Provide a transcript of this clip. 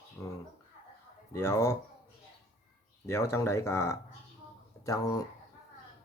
เดี๋ยวจังใดก็ จัง